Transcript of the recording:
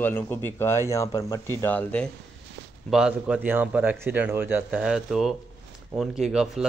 वालों को भी कहा है यहाँ पर मट्टी डाल दें, बाज़ औक़ात यहाँ पर एक्सीडेंट हो जाता है तो उनकी गफलत।